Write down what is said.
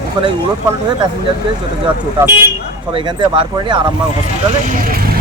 ওখানে উলট পালট হয়ে প্যাসেঞ্জারদের যত যা চোট আছে সব এখান থেকে বার করে নিয়ে আরামবাগ হসপিটালে।